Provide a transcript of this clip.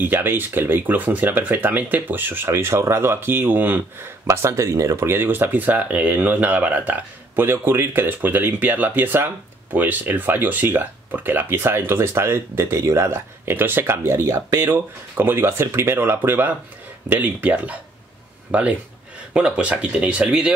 Y ya veis que el vehículo funciona perfectamente, pues os habéis ahorrado aquí bastante dinero, porque ya digo, esta pieza no es nada barata. Puede ocurrir que después de limpiar la pieza, pues el fallo siga, porque la pieza entonces está deteriorada, entonces se cambiaría. Pero, como digo, hacer primero la prueba de limpiarla, ¿vale? Bueno, pues aquí tenéis el vídeo.